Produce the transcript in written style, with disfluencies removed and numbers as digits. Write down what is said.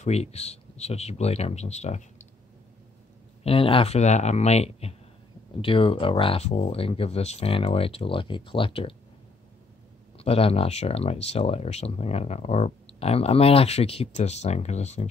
Tweaks, such as Bladerms and stuff. And then after that, I might do a raffle and give this fan away to a lucky collector. But I'm not sure. I might sell it or something. I don't know. Or I might actually keep this thing because this thing's